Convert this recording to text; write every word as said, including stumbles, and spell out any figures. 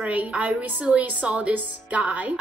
I recently saw this guy.